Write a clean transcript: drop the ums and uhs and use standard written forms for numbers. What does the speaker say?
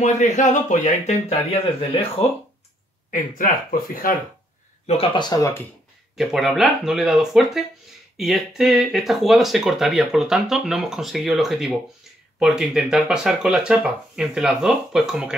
Muy arriesgado, pues ya intentaría desde lejos entrar. Pues fijaros lo que ha pasado aquí, que por hablar no le he dado fuerte y esta jugada se cortaría, por lo tanto no hemos conseguido el objetivo, porque intentar pasar con la chapa entre las dos, pues como que